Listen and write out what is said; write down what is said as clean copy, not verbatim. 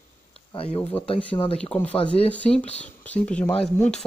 Aí eu vou estar ensinando aqui como fazer, simples, simples demais, muito fácil.